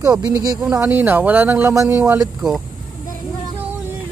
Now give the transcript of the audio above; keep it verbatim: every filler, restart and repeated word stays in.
Ko, binigay ko na kanina. Wala nang laman yung wallet ko.